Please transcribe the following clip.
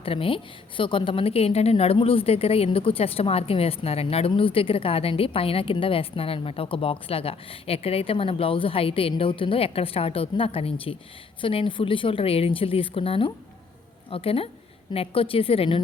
మాత్రమే. సో కొంతమందికి ఏంటంటే నడుము లూజ్ దగ్గర ఎందుకు చెస్ట్ మార్కింగ్ వేస్తున్నారండి. నడుము లూజ్ దగ్గర కాదండి, పైన కింద వేస్తున్నారనమాట, ఒక బాక్స్ లాగా. ఎక్కడైతే మన blouse height end అవుతుందో, ఎక్కడ స్టార్ట్ అవుతుందో అక్కడి నుంచి. సో నేను ఫుల్ షోల్డర్ 7 ఇంచులు తీసుకున్నాను. ఓకేనా. నెక్ వచ్చేసి 2.